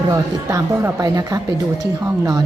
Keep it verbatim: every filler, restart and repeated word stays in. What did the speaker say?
รอติดตามพวกเราไปนะคะ ไปดูที่ห้องนอน